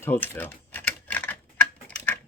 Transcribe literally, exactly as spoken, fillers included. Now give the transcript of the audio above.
태워주세요.